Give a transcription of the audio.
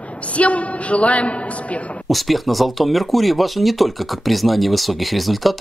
Всем желаем успехов! Успех на «Золотом Меркурии» важен не только как признание высоких результатов.